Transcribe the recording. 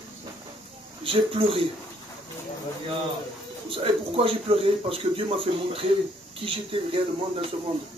J'ai pleuré. Vous savez pourquoi j'ai pleuré? Parce que Dieu m'a fait montrer qui j'étais réellement dans ce monde.